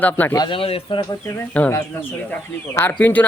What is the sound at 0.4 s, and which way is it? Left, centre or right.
Speech, left.